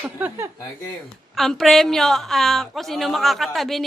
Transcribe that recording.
Okay. Ang premyo, kung sino makakatabi ni